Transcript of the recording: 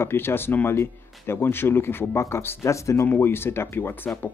Up your chats normally. They're going to show looking for backups. That's the normal way you set up your WhatsApp.